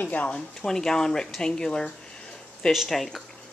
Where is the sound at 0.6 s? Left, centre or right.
Centre.